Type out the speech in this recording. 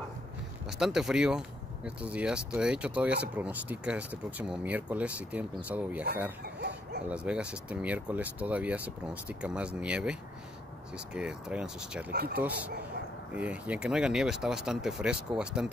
Bastante frío estos días. De hecho, todavía se pronostica este próximo miércoles. Si tienen pensado viajar a Las Vegas este miércoles, todavía se pronostica más nieve. Así es que traigan sus chalequitos. Y aunque no haya nieve, está bastante fresco, bastante.